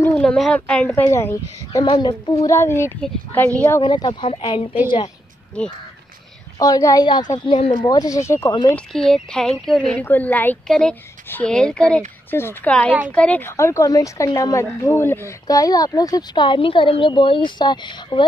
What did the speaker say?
झूलों में हम एंड पे जाएंगे। जब हमने पूरा विजिट कर लिया होगा ना, तब हम एंड पे जाएंगे। और गाइस आप सबने हमें बहुत अच्छे से कमेंट्स किए, thank you. और वीडियो को लाइक करें, शेयर करें, सब्सक्राइब करें और कमेंट्स करना मत भूल। गाइस आप लोग सब्सक्राइब नहीं करें, मुझे बहुत गुस्सा हुआ।